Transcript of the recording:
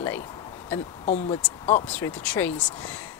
And onwards up through the trees.